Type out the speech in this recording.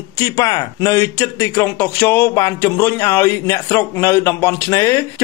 ជីប៉ានៅជិតទីក្រុងតូក្យូបានជំរុញឲ្យអ្នកស្រុកនៅតំបន់ឆ្នេរ។